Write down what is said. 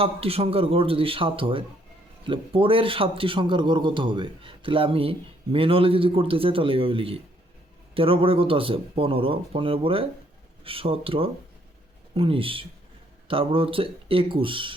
7টি সংখ্যার গড় যদি 7 হয়, তাহলে পরের 7টি সংখ্যার গড় কত হবে? তাহলে আমি ম্যানুয়ালি যদি করতে চাই তাহলে এইভাবে লিখি, 13 পরে কত আছে? 15, 15 পরে 17, 19, তারপরে হচ্ছে 21।